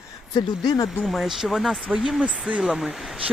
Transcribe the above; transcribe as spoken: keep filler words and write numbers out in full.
Це людина думає, що вона своїми силами, що